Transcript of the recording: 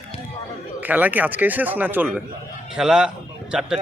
খেলা কি আজকেই শেষ না চলবে? খেলা 4টা।